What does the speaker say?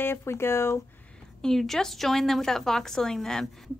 If we go and you just join them without voxeling them,